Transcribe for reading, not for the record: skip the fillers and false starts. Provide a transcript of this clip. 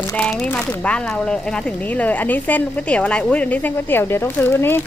แดงนี่มาถึงบ้านเราเลยเอ้ยมาถึงนี้เลย อันนี้เส้นก๋วยเตี๋ยวอะไร อุ้ยอันนี้เส้นก๋วยเตี๋ยวเดี๋ยวต้องซื้อนี่